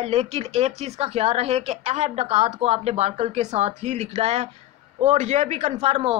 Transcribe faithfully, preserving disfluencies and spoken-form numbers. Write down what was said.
लेकिन एक चीज़ का ख्याल रहे कि अहम नकात को आपने मार्कर के साथ ही लिखना है और ये भी कंफर्म हो।